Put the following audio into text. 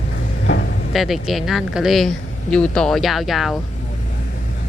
แต่ได้แก้งานก็เลยอยู่ต่อยาวๆ